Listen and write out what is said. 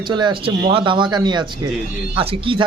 চলে আসছে মহা ধামাকা নিয়ে আজকে। জি। আজকে কি?